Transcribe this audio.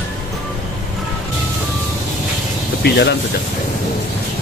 Tepi jalan saja.